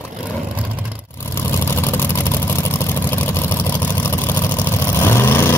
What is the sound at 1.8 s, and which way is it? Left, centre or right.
Vehicle, left.